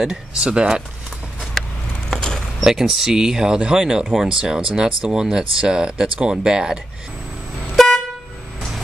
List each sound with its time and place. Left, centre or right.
0.0 s speech: centre
2.0 s vehicle: centre
2.6 s speech: centre
6.1 s speech: right
6.4 s speech: centre
7.7 s vehicle horn: centre